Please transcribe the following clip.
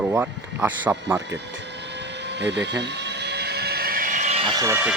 Word, Ashraf market. এই দেখেন আশেপাশে।